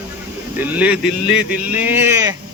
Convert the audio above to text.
Delhi Delhi Delhi.